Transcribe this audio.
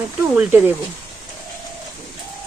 একটু উল্টে দেব।